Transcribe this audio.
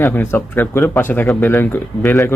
এখনই সাবস্ক্রাইব করে পাশে থাকা বেল আইকন।